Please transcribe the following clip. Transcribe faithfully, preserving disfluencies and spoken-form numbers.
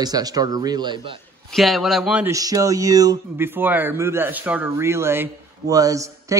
That starter relay. But okay, what I wanted to show you before I remove that starter relay was take